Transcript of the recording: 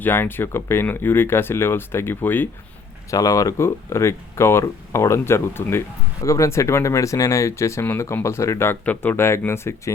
Joints యొక్క pain, uric acid levels తగ్గిపోయి చాలా వరకు రికవర్ అవ్వడం జరుగుతుంది. ఓకే ఫ్రెండ్స్, ఎటువంటి మెడిసిన్ అయినా యూజ్ చేసే ముందు కంపల్సరీ డాక్టర్తో డయాగ్నోస్టిక్.